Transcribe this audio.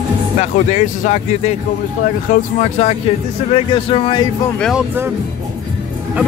Nou goed, de eerste zaak die we tegenkomen is gelijk een grootvermaakzaakje. Het is de breakdance nummer 1 van Welten. Een